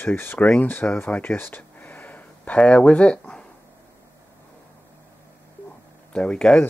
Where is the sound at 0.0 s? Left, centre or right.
Left.